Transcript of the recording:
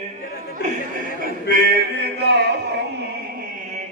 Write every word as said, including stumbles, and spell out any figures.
बेरिदा हम।